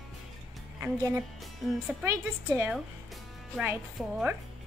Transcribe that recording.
I'm gonna separate this two, write 4.